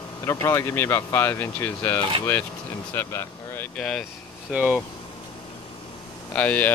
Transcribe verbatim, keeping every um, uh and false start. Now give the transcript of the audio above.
It'll probably give me about five inches of lift and setback. All right guys, so I uh,